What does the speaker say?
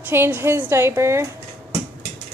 Change his diaper.